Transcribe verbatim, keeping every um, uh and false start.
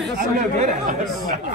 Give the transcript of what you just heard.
I'm no good at this.